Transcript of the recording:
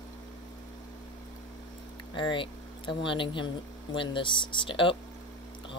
Alright, I'm letting him win this. Oh.